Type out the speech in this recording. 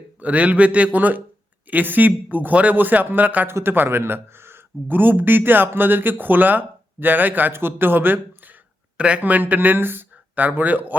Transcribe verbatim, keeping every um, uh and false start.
রেলওয়েতে কোনো এসি ঘরে বসে আপনারা কাজ করতে পারবেন না। গ্রুপ ডিতে আপনাদেরকে খোলা জায়গায় কাজ করতে হবে, ট্র্যাক মেনটেনেন্স, তারপরে।